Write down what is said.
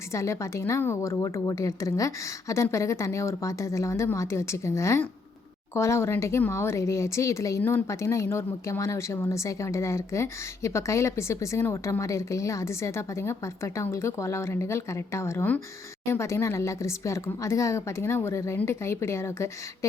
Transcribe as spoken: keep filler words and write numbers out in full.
ஜார்லேயே பார்த்தீங்கன்னா ஒரு ஓட்டு ஓட்டி எடுத்துருங்க. அதன் பிறகு தனியாக ஒரு பாத்திரத்தில் வந்து மாற்றி வச்சுக்கோங்க. கோலா உருண்டைக்கு மாவு ரெடி ஆச்சு. இதில் இன்னொன்று பார்த்தீங்கன்னா இன்னொரு முக்கியமான விஷயம் ஒன்று சேர்க்க வேண்டியதாக இருக்குது. இப்போ கையில் பிசு பிசுங்கன்னு ஒட்டுற மாதிரி இருக்கு இல்லைங்களா, அது சேர்த்தா பார்த்தீங்கன்னா பர்ஃபெக்டாக உங்களுக்கு கோலா உருண்டைகள் கரெக்டாக வரும். பார்த்தீங்கன்னா நல்லா கிறிஸ்பியாக இருக்கும். அதுக்காக பார்த்தீங்கன்னா ஒரு ரெண்டு கைப்பிடி அளவுக்கு.